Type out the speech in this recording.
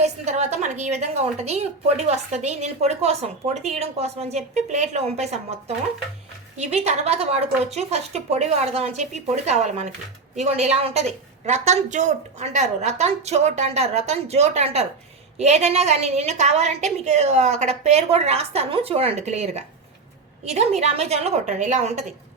వేసిన తర్వాత మనకి ఈ విధంగా ఉంటుంది, పొడి వస్తుంది. నేను పొడి తీయడం కోసం అని చెప్పి ప్లేట్లో వంపేసాం మొత్తం. ఇవి తర్వాత వాడుకోవచ్చు, ఫస్ట్ పొడి వాడదాం అని చెప్పి పొడి కావాలి మనకి. ఇదిగోండి ఇలా ఉంటుంది. రతన్ జోట్ అంటారు, రతన్ చోట్ అంటారు, రతన్ జోట్ అంటారు. ఏదైనా కానీ నేను కావాలంటే మీకు అక్కడ పేరు కూడా రాస్తాను చూడండి క్లియర్గా. ఇదో మీరు అమెజాన్లో కొట్టండి, ఇలా ఉంటుంది.